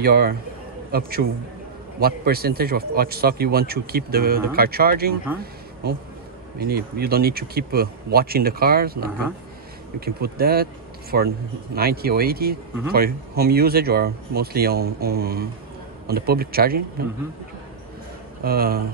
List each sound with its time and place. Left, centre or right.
0.0 s a man's voice: right
6.6 s a man's voice: right
18.4 s a man's voice: right